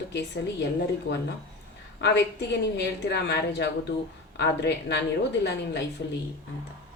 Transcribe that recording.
ಕೇಸಲ್ಲಿ, ಎಲ್ಲರಿಗೂ ಅಲ್ಲ. ಆ ವ್ಯಕ್ತಿಗೆ ನೀವು ಹೇಳ್ತೀರಾ, ಮ್ಯಾರೇಜ್ ಆಗೋದು ಆದರೆ ನಾನು ಇರೋದಿಲ್ಲ ನಿನ್ನ ಲೈಫಲ್ಲಿ ಅಂತ.